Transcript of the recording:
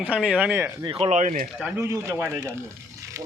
ทางนี้ทางนี้นี่คนรออยู่นี่ จานอยู่จังหวัดไหนจานอยู่